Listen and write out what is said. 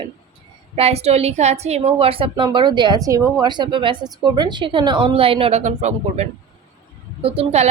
প্রাইসটাও লেখা আছে এবং হোয়াটসঅ্যাপ নাম্বারও দেওয়া আছে, এবং হোয়াটসঅ্যাপে মেসেজ করবেন, সেখানে online order confirm করবেন। নতুন কালার।